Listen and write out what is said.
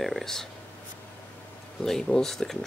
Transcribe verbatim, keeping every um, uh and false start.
Various labels, the control.